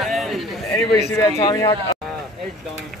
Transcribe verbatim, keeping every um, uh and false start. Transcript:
Anybody see that Tommy Hawk? It's gone.